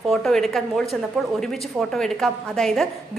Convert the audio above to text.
Photo എടുക്കാൻ മോൾ ചെന്നപ്പോൾ ഒരുമിച്ച് ഫോട്ടോ എടുക്കാം, അതായത്.